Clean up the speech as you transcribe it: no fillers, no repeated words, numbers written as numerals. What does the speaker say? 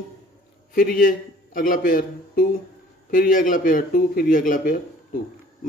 फिर ये अगला पेयर 2, फिर ये अगला पेयर 2, फिर ये अगला पेयर 2।